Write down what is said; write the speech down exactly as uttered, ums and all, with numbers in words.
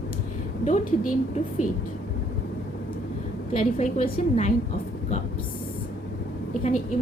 Don't deem to fit. Clarify করেছে nine of cups. এখানে।